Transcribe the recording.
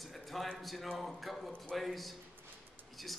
At times, you know, a couple of plays, you just